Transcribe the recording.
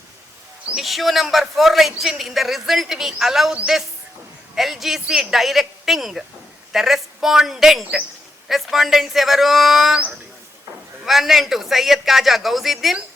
Issue number 4లో ఇచ్చింది, in the result we allow this LGC directing the respondent. Respondents ఎవరు? 1 and 2, Syed Khaja Gousuddin.